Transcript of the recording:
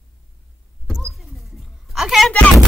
Okay, I'm back.